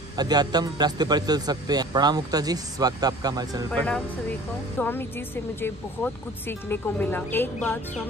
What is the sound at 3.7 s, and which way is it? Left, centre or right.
Speech, centre.